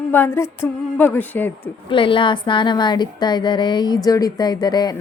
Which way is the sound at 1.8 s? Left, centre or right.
Left.